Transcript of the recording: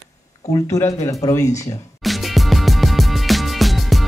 Cultural de la provincia.